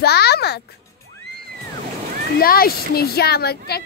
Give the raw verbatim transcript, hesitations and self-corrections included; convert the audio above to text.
Замок. Классный замок.